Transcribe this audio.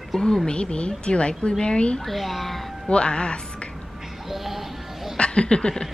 Ooh, maybe. Do you like blueberry? Yeah. We'll ask. Yeah.